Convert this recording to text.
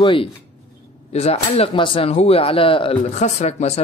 شوي. إذا علق مثلا هو على خصرك مثلا.